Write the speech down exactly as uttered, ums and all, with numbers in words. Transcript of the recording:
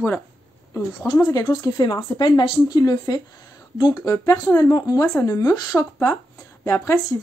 Voilà. Euh, franchement, c'est quelque chose qui est fait main. C'est pas une machine qui le fait. Donc, euh, personnellement, moi, ça ne me choque pas. Mais après, si